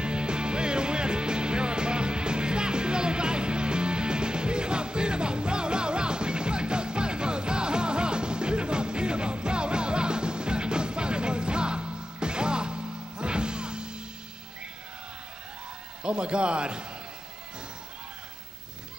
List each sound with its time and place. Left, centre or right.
0.0 s music: right
16.0 s a man's voice: right